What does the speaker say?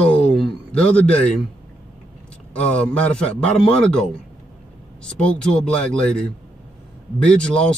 So the other day, matter of fact, about a month ago, spoke to a black lady. Bitch lost.